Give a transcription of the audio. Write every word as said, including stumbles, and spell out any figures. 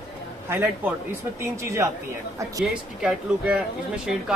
Highlight pot, इसमें तीन चीजें आती हैं। अच्छा। ये इसकी कैटलॉग है, इसमें शेड का।